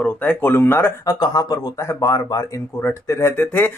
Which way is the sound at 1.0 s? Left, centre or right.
Left.